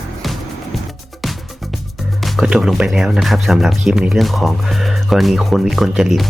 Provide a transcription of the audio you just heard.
ก็จบลงไปแล้วนะครับสำหรับคลิปในเรื่องของกรณีคนวิกลจริต